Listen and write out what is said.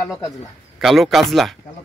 কালো কাজলা। কালো কাজলা।